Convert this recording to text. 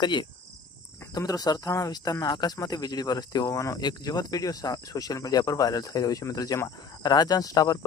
કરીએ તો મિત્રો, સરથાણા વિસ્તારના આકાશમાંથી વીજળી વરસતી હોવાનો એક જીવંત video social media પર વાયરલ થઈ રહ્યો છે મિત્રો, જેમાં રાજહંસ ટાવર પર.